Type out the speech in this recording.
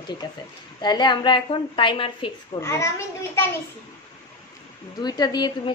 ঠিক আছে, তাহলে আমরা এখন টাইমার ফিক্স করব। আর আমি দুইটা নিছি। দুইটা দিয়ে তুমি